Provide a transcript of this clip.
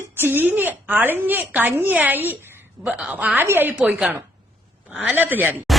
ചീഞ്ഞ് അളിഞ്ഞ് കഞ്ഞിയായി ആവിയായി പോയി കാണും. പാലാത്ത ജാതി.